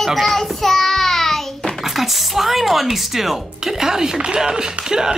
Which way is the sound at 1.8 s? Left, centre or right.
Centre.